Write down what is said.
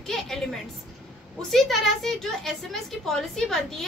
के एलिमेंट्स। उसी तरह से जो एसएमएस की पॉलिसी बनती है।